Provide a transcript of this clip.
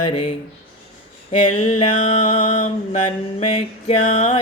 എല്ലാം നന്മയ്ക്കായി.